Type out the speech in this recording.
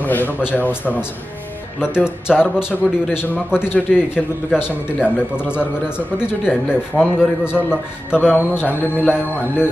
गरेर बसेको अवस्थामा छ। ल त्यो 4 वर्षको ड्युरेसनमा कतिचोटि खेलकुद विकास समितिले हामीलाई पत्राचार गरेको छ, कतिचोटि हामीलाई फोन गरेको छ, ल तपाईँ आउनुहोस्, हामीले मिलायौँ, हामीले।